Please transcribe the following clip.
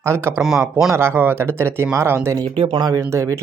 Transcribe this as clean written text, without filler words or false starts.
அதுக்கப்புறமா போன ராகவை தடுத்திருத்தி மாறா வந்து நீ எப்படியோ போனால் விழுந்து வீட்டில்.